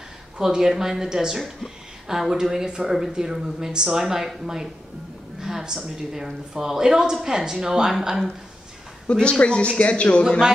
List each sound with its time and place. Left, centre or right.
0.4 s a woman's voice: centre
9.1 s speech: left